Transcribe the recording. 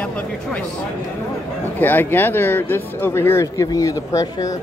Of your choice. Okay, I gather this over here is giving you the pressure.